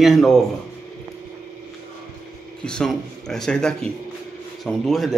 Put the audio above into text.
Novas, que são essas daqui. São duas.